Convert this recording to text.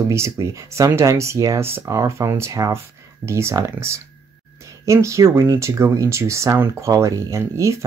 Basically, sometimes, yes, our phones have these settings. In here, we need to go into sound quality, and if